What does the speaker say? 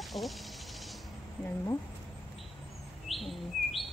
Oh. Tingnan mo. Ayan.